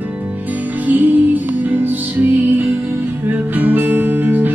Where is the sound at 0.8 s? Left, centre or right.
Right.